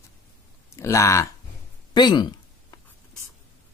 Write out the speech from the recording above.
Là pink.